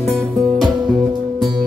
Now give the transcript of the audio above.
(no speech)